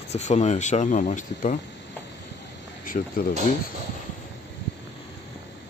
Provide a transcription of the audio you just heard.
צפון הישן, ממש טיפה, של תל אביב.